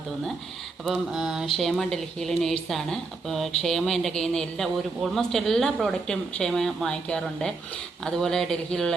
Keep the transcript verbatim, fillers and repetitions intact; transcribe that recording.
തോന്നുന്നു. അപ്പം ആ, ക്ഷേമ ഡൽഹിയിലെ നേഴ്സാണ്. അപ്പോൾ ക്ഷേമ എന്റെ കയ്യിൽ നിന്ന് എല്ലാ ഒരു ഓൾമോസ്റ്റ് എല്ലാ പ്രോഡക്റ്റും ക്ഷേമ വാങ്ങിക്കാറുണ്ട്. അതുപോലെ ഡൽഹിയിലുള്ള.